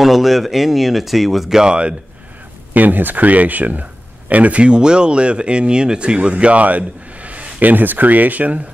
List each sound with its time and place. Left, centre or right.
0.0 s speech: centre
1.6 s speech: right
2.7 s speech: right
7.6 s speech: right